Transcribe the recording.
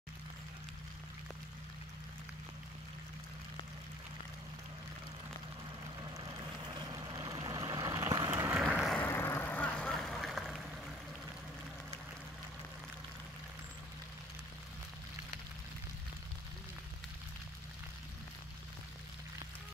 (no speech)